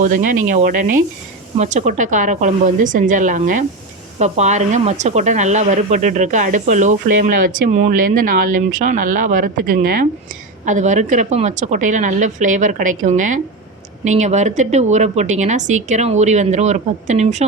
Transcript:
போதுங்க. நீங்கள் உடனே மொச்சக்கொட்டை காரக்குழம்பு வந்து செஞ்சிடலாங்க. இப்போ பாருங்கள், மொச்சக்கொட்டை நல்லா வறுபட்டுட்ருக்கு. அடுப்பை லோ ஃப்ளேமில் வச்சு 3லேருந்து 4 நிமிஷம் நல்லா வறுத்துக்குங்க. அது வறுக்கிறப்ப மொச்சக்கொட்டையில் நல்ல ஃப்ளேவர் கிடைக்குங்க. நீங்கள் வறுத்துட்டு ஊற போட்டிங்கன்னா சீக்கிரம் ஊறி வந்துடும். ஒரு 10 நிமிஷம்.